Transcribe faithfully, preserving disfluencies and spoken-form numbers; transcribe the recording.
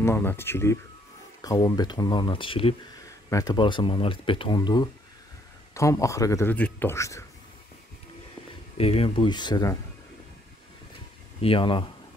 Betonlarla tikilib, tavan betonlarla tikilib, mərtəbə arası monolit betondur. Tam axıra qədər cüt daşdır. Evin bu hissədən yana.